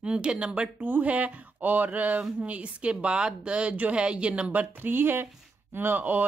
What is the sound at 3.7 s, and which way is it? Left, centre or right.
Speech, right.